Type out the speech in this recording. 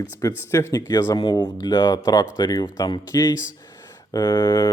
Від спецтехнік я замовив для тракторів там кейс.